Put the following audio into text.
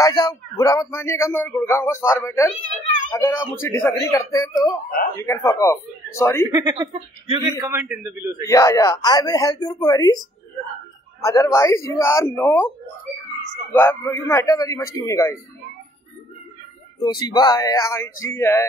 Guys, आप बुरा मत मानिएगा, मगर गुड़गांव was far better. अगर आप मुझसे डिसएग्री करते हैं तो you can fuck off, sorry. You can comment in the below section. Yeah, I will help your queries. Otherwise you are no, you matter very much to me guys. Toshiba है, आईची है।